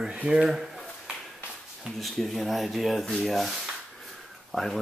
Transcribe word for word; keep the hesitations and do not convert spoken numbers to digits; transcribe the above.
Here, I'll just give you an idea of the uh, island.